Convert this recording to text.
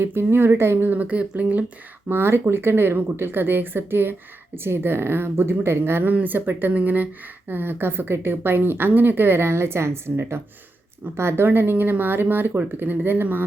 പിന്നെ ഒരു ടൈമിൽ നമുക്ക് എപ്പോഴെങ്കിലും മാറി കുളിക്കേണ്ടി വരുമ്പോൾ കുട്ടികൾക്ക് അത് അക്സെപ്റ്റ് ചെയ്ത് ബുദ്ധിമുട്ടായിരിക്കും. കാരണം എന്ന് വെച്ചാൽ പെട്ടെന്ന് ഇങ്ങനെ കഫക്കെട്ട്, പനി അങ്ങനെയൊക്കെ വരാനുള്ള ചാൻസ് ഉണ്ട് കേട്ടോ. അപ്പോൾ അതുകൊണ്ട് തന്നെ ഇങ്ങനെ മാറി മാറി കുളിപ്പിക്കുന്നുണ്ട്. ഇതെന്റെ.